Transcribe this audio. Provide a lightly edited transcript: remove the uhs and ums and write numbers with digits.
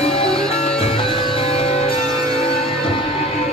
(no speech)